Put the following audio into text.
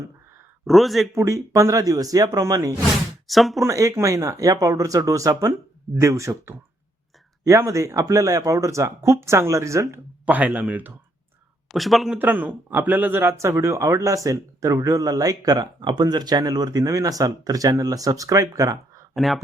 रोज एक पुडी 15 दिवस याप्रमाणे संपूर्ण एक महिना या पावडरचा डोस आपण देऊ शकतो. यामध्ये आपल्याला या पावडरचा खूप चांगला रिझल्ट पाहायला मिळतो. पशुपालक मित्रांनो, आपल्याला जर आजचा व्हिडिओ आवडला असेल तर व्हिडिओला लाईक करा. आपण जर चॅनलवरती नवीन असाल तर चॅनलला सबस्क्राईब करा आणि.